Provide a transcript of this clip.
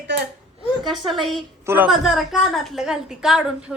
तर कशालाही थांबा जरा कानातलं घालती काढून ठेव.